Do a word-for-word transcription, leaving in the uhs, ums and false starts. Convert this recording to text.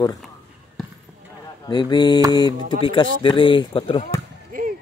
Maybe dito pikas dire four.